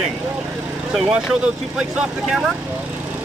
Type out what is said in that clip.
So you want to show those two flakes off the camera?